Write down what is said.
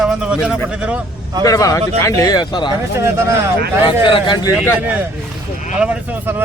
ಒಂದು ವಚನ ಕೊಟ್ಟಿದ್ದರು. ಆ ವಚನ ಕಾಣ್ಲಿ ಸರ. ಕನಿಷ್ಠ ವೇತನ ಕಾಣ್ಲಿ. ಅಳವಡಿಸುವ ಸಲುವಾಗಿ.